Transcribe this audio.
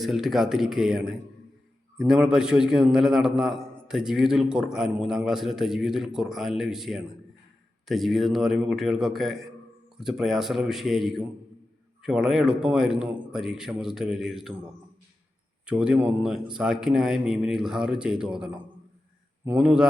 Result കാത്തിരിക്കുകയാണ്. ഇന്ന് നമ്മൾ പരിശോധിക്കുന്നത് ഇന്നലെ നടന്ന തജ്വീദുൽ ഖുർആൻ, മൂന്നാം ക്ലാസ്സിലെ തജ്വീദുൽ ഖുർആനിലെ വിഷയമാണ്. തജ്വീദ് എന്ന് പറയുമ്പോൾ കുട്ടികൾക്കൊക്കെ കുറച്ച് പ്രയാസമുള്ള വിഷയമായിരിക്കും. പക്ഷെ വളരെ എളുപ്പമായിരുന്നു പരീക്ഷ മൊത്തത്തിൽ വിലയിരുത്തുമ്പോൾ. ചോദ്യം 1, സാക്കിനായ മീമിനെ ഇൽഹാർ ചെയ്ത് ഓതണം. മൂന്ന്.